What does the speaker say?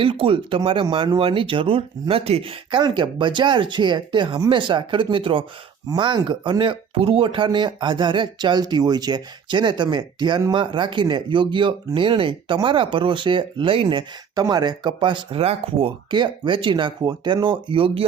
બિલકુલ તમારે માનવાની જરૂર નથી, કારણ કે બજાર છે તે હંમેશા ખેડૂત મિત્રો માંગ અને પુરવઠાને આધારે ચાલતી હોય છે, જેને તમે ધ્યાનમાં રાખીને યોગ્ય નિર્ણય તમારા ભરોસે લઈને તમારે કપાસ રાખવો કે વેચી નાખવો તેનો યોગ્ય.